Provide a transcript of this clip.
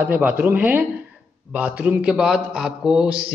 में बाथरूम है। बाथरूम के बाद आपको।